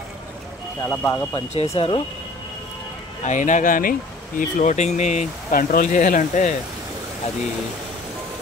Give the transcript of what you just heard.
చాలా బాగా పనిచేశారు. అయినా కానీ ఈ ఫ్లోటింగ్ని కంట్రోల్ చేయాలంటే అది.